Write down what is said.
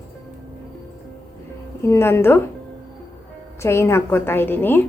ಇನ್ನೊಂದು ಚೈನ್ ಹಾಕ್ಕೋತಾ ಇದ್ದೀನಿ.